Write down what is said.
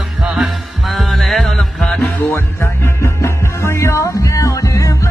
คาญมาแล้วรำคาญกวนใจ มายกแก้วดื่ม